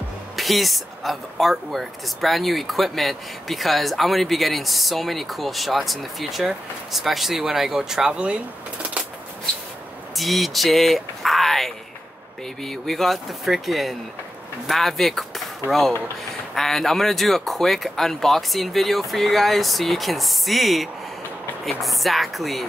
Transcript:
piece of artwork, this brand new equipment, because I'm going to be getting so many cool shots in the future, especially when I go traveling. DJI, baby. We got the freaking Mavic Pro, and I'm gonna do a quick unboxing video for you guys so you can see exactly.